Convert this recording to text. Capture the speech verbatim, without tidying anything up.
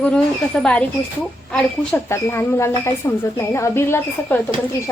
करून कसं बारीक वस्तू अडकू शकतात, लहान मुलांना काही समजत नाही ना. अबीरला तसं कळतं, पण त्रिशा.